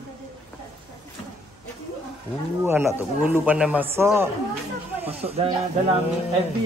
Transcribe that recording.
Anak Tok Guru pandai masak. Masuk dalam FB.